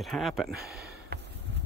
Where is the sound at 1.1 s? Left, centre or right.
Right.